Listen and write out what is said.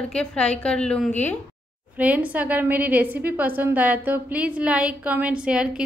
करके फ्राई कर लूँगी। फ्रेंड्स, अगर मेरी रेसिपी पसंद आया तो please like, comment, share कीजिए।